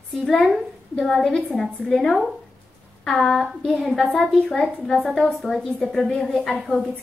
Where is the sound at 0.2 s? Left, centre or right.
Centre.